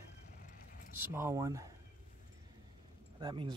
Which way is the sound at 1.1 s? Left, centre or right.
Centre.